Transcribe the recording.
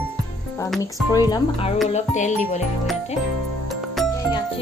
Mix কৰি ল'ম আৰু অলপ তেল দিব লাগিব ইয়াতে।